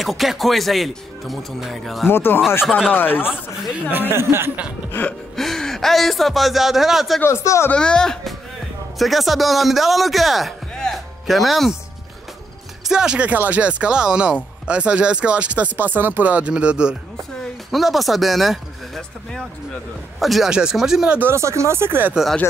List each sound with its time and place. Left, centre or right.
0.0 s speech: centre
2.0 s speech: left
4.1 s speech: right
5.3 s speech: centre
7.2 s speech: left
7.7 s a man's voice: centre
12.8 s speech: centre
17.6 s speech: centre
21.2 s speech: right